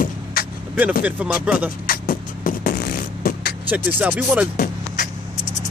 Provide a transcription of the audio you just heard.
A benefit for my brother. Check this out. We want to.